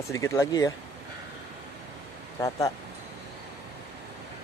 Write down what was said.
Sedikit lagi ya, rata.